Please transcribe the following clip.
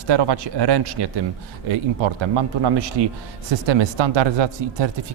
Sterować ręcznie tym importem. Mam tu na myśli systemy standaryzacji i certyfikacji.